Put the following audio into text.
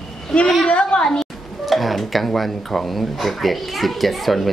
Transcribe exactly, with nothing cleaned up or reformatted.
นี่มันเยอะกว่านี้ อาหารกลางวันของเด็กๆ สิบเจ็ด ซน.